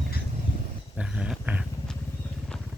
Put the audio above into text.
นะฮะอ่ะ